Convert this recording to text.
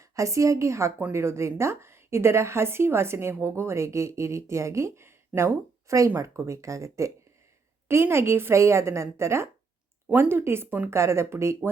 ಹಸಿಯಾಗಿ ಹಾಕ್ಕೊಂಡಿರೋದ್ರಿಂದ ಇದರ ಹಸಿ ವಾಸನೆ ಹೋಗೋವರೆಗೆ ಈ ರೀತಿಯಾಗಿ ನಾವು ಫ್ರೈ ಮಾಡ್ಕೋಬೇಕಾಗತ್ತೆ. ಕ್ಲೀನಾಗಿ ಫ್ರೈ ಆದ ನಂತರ 1 ಟೀ ಸ್ಪೂನ್ ಖಾರದ ಪುಡಿ,